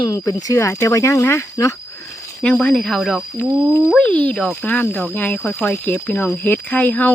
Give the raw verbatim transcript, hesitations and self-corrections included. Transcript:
เป็นเชื่อแต่ว่ายังนะเนาะ ยังบ้านในเท่าดอกบุ้ยดอกงามดอกใหญ่ค่อยๆเก็บพี่น้องเฮ็ดไข่เฮา